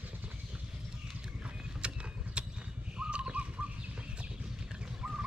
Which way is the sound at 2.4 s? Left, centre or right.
Right.